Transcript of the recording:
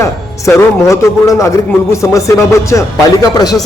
सर्व महत्त्वपूर्ण नागरिक मूलभूत समस्येबाबतच्या पालिका प्रशासन.